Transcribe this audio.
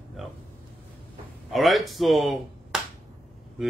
No. All right, so.